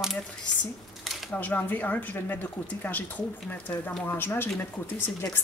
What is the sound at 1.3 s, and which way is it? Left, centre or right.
Speech, left.